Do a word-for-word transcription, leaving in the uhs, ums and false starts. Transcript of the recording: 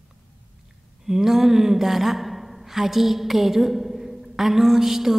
飲んだらはじけるあの人。